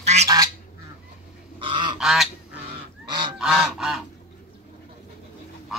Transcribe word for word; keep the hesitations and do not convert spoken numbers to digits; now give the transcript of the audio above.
(no speech)